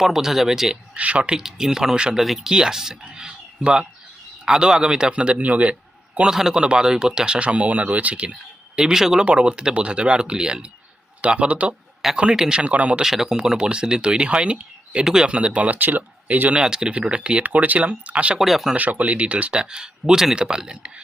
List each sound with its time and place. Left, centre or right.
0.0 s speech: centre
0.9 s speech: right
6.1 s speech: centre
9.2 s speech: right
12.6 s speech: right
13.0 s speech: centre; by 16.6 s right
16.6 s speech: centre
17.4 s speech: right
18.3 s speech: centre
18.8 s speech: right